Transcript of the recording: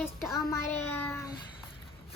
અમારે.